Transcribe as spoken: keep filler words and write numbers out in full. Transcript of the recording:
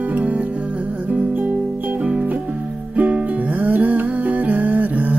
La da da.